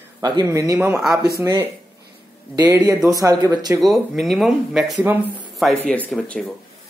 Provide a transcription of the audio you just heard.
बाकी मिनिमम आप इसमें 1.5 या 2 साल के बच्चे को, minimum maximum 5 years के बच्चे को।